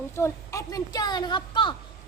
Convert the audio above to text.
โซน adventure นะครับ ก็